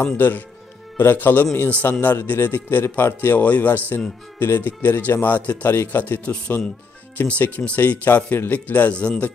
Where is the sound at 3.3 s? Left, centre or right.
Left.